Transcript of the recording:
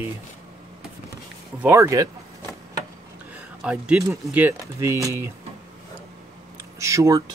Varget. I didn't get the short